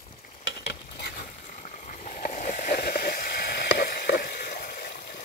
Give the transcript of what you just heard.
(no speech)